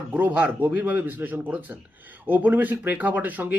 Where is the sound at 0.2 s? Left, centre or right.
Right.